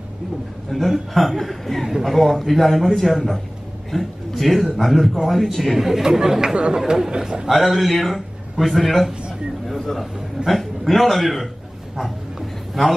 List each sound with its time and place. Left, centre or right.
0.7 s a man's voice: centre
5.8 s speech: centre
6.5 s speech: right
7.4 s speech: centre
9.7 s a sound: centre
9.9 s a man's voice: centre
12.8 s speech: centre